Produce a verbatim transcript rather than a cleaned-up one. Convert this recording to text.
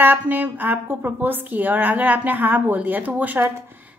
आपने आपको प्रपोज किया और अगर आपने हाँ बोल दिया तो वो शर्त।